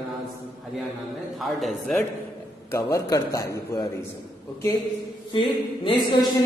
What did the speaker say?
हरियाणा में Thar desert cover करता है ये पूरा रीजन। ओके, फिर नेक्स्ट क्वेश्चन।